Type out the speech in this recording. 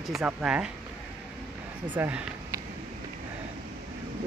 Is up there. There's a